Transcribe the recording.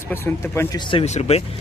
पासून तर 25-26 रुपये.